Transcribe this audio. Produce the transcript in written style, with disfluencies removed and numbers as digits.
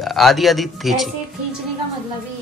आधी आधी थीची। ऐसे खींचने का मतलब ही।